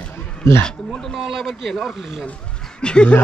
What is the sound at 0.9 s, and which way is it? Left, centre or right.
Speech, centre.